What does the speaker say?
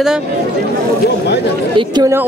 2 million.